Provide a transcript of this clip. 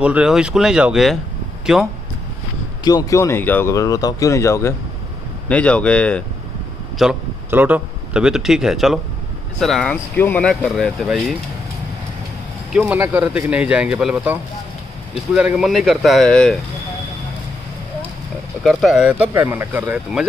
बोल रहे हो स्कूल नहीं जाओगे? क्यों क्यों क्यों नहीं जाओगे? बताओ क्यों नहीं जाओगे? नहीं जाओगे? चलो चलो उठो, तबीयत तो ठीक है, चलो। सरांश क्यों मना कर रहे थे भाई? क्यों मना कर रहे थे कि नहीं जाएंगे? पहले बताओ। स्कूल जाने का मन नहीं करता है? करता है, तब क्या मना कर रहे थे? मजा।